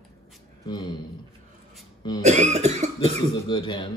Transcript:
This is a good hand.